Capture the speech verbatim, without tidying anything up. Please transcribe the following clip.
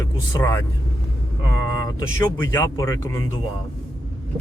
Таку срань. А, то що би я порекомендував?